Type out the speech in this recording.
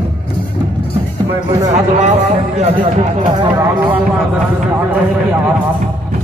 मैं पुनः के अध्यक्ष डॉक्टर रामलाल से आग्रह है कि आप।